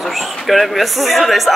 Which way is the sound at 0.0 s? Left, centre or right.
Centre.